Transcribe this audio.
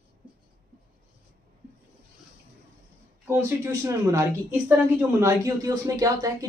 constitutional monarchy, इस तरह की जो मोनार्की होती है उसमें क्या होता है कि